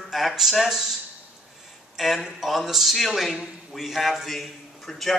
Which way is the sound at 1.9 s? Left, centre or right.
Centre.